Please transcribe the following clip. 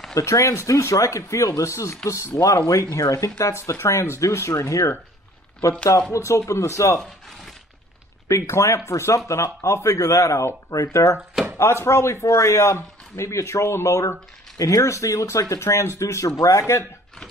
The transducer, I can feel this is a lot of weight in here. I think that's the transducer in here. But let's open this up. Big clamp for something. I'll figure that out right there. It's probably for a maybe a trolling motor. And here's the, looks like the transducer bracket.